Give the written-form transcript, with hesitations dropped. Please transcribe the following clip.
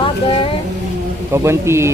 Vlogger. Khobuntin.